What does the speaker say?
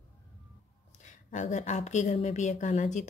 अगर आपके घर में भी है कान्हा जी।